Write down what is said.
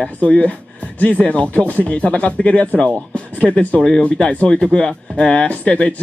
そういう人生の恐怖心に戦っていけるやつらを Skate Edge と俺呼びたい。そういう曲、 Skate Edge。